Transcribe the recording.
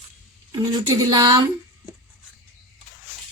আমি রুটি দিলাম।